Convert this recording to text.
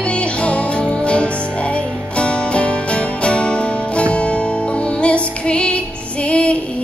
Home safe on this crazy.